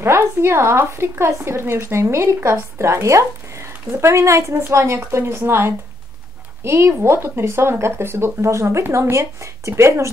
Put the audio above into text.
Евразия, Африка, Северная и Южная Америка, Австралия. Запоминайте название, кто не знает. И вот тут нарисовано, как это все должно быть, но мне теперь нужно.